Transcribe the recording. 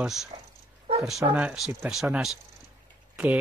Personas y personas que